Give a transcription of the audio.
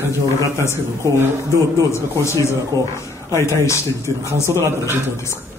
感じも伺ったんですけど、こうどうですか、今シーズンはこう相対してみての感想とかあったら教えてもらっていいですか。